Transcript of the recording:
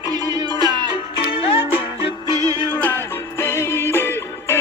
Feel right, you feel right, baby.